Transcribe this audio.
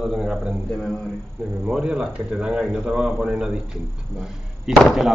Lo tienes que aprender. De memoria. De memoria, las que te dan ahí, no te van a poner nada distinto. Vale. Y si te la